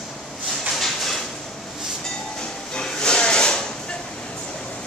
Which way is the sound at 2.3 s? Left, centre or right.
Centre.